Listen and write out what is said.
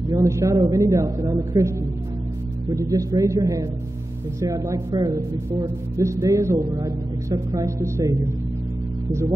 Beyond the shadow of any doubt that I'm a Christian, would you just raise your hand and say, I'd like prayer that before this day is over, I'd accept Christ as Savior? Is there